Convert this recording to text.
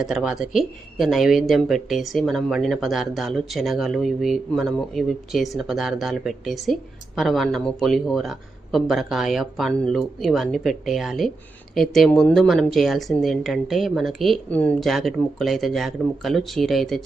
తర్వాతకి ఇక నైవేద్యం పెట్టేసి మనం వండిన పదార్థాలు, శనగలు, ఇవి మనము ఇవి చేసిన పదార్థాలు పెట్టేసి పరమాన్నము, పులిహోర, కొబ్బరికాయ, పండ్లు ఇవన్నీ పెట్టేయాలి. అయితే ముందు మనం చేయాల్సింది ఏంటంటే మనకి జాకెట్ ముక్కలు అయితే జాకెట్ ముక్కలు, చీర అయితే.